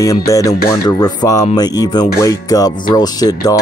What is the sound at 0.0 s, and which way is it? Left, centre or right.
Speech, centre.